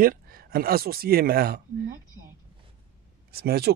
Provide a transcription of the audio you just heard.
ن associer معاها. سمعتو؟